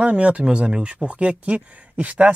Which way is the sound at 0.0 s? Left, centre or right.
Right.